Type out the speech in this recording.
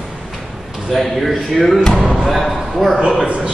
Is that your shoes or is that the clerk? Hope it's the